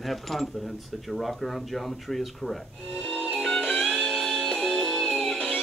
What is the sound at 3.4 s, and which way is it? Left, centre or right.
Music, centre.